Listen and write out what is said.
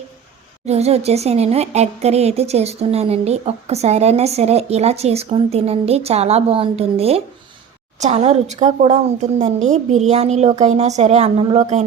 ఈరోజు వచ్చేసి నేను ఎగ్ కర్రీ అయితే చేస్తున్నానండి. ఒక్కసారైనా సరే ఇలా చేసుకొని తినండి, చాలా బాగుంటుంది, చాలా రుచిగా కూడా ఉంటుందండి. బిర్యానీలోకైనా సరే అన్నంలోకైనా.